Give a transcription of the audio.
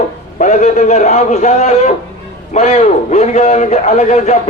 మరి అదేవిధంగా రామకృష్ణ గారు మరియు వేదిక అలంకరించిన.